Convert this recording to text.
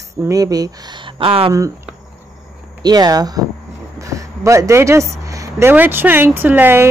Maybe. Yeah. But they were trying to like